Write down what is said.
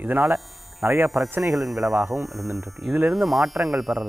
இதனால் நிறைய பிரச்சனைகளின் விளைவாகவும் இருந்துருக்கு. இதிலிருந்து மாற்றங்கள் பெற.